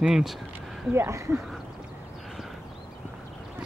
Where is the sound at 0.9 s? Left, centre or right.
Right.